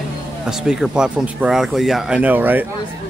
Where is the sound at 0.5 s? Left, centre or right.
Centre.